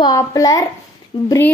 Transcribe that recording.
Popular.